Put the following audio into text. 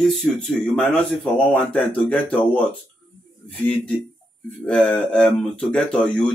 Gives you 2. You minus it for 1 110 to get your what? VD, to get your.